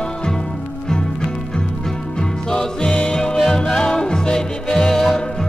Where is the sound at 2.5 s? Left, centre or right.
Left.